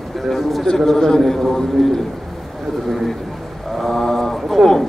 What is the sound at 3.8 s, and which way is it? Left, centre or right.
Mantra, centre.